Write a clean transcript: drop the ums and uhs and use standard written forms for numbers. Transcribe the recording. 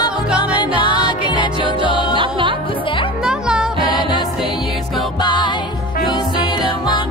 Will come and knocking at your door. Knock, knock, who's there? Not love. And as the years go by, you'll see them.